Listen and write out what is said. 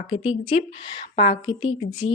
প্রাকৃতিক জীব। প্রাকৃতিক জীব।